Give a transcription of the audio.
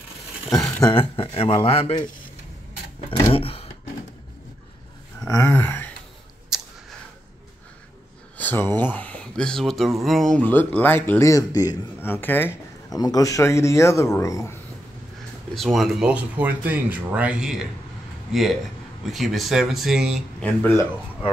Am I lying, babe? Yeah. All right. So this is what the room looked like lived in, okay? I'm gonna go show you the other room. It's one of the most important things right here. Yeah, we keep it 17 and below. All